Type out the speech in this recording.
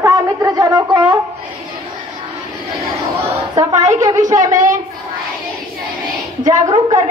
मित्रजनों को सफाई के विषय में जागरूक करने।